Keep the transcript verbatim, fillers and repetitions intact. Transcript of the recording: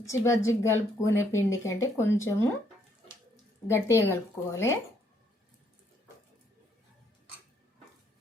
మిర్చి బజ్జీకి కలుపుకునే పిండి కంటే కొంచెము గట్టిగా కలుపుకోవాలి.